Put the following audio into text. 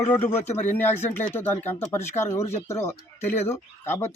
Road పోతే మరి ఎన్ని యాక్సిడెంట్లు అయితే దానికి అంత పరిష్కారం ఎవరు చెప్తారో తెలియదు. కాబట్టి.